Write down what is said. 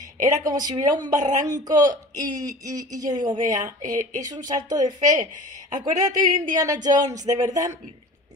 Era como si hubiera un barranco y yo digo: "Bea, es un salto de fe. Acuérdate de Indiana Jones, de verdad".